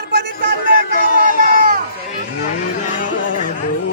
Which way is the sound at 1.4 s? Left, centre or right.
Right.